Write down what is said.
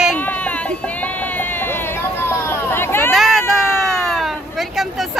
Sagada! Welcome to